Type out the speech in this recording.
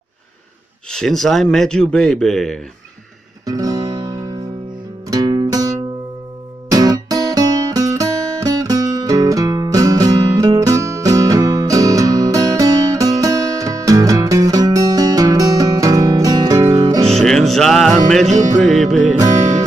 Since I met you, baby. Since I met you, baby.